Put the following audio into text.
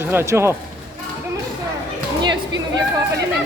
Грати? Чого? Потому что мне в спину въехала Полина.